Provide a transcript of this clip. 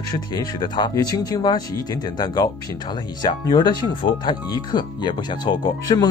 吃甜食的他，也轻轻挖起一点点蛋糕品尝了一下。女儿的幸福，他一刻也不想错过。申猛。